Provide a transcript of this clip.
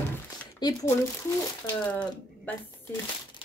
Et pour le coup, c'est